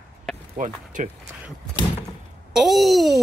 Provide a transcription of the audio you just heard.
1, 2. Oh!